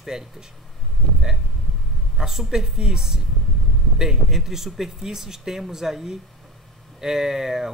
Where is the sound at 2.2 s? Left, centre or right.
Centre.